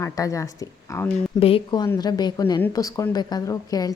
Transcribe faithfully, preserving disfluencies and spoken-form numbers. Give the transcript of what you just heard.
ಹಠ ಜಾಸ್ತಿ. ಅವ್ನು ಬೇಕು ಅಂದರೆ ಬೇಕು, ನೆನಪಿಸ್ಕೊಂಡು ಬೇಕಾದರೂ ಕೇಳ್ತಾನೆ.